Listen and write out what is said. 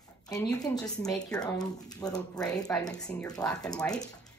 And you can just make your own little gray by mixing your black and white.